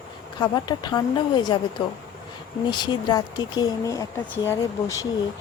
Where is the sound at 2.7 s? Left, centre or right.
Centre.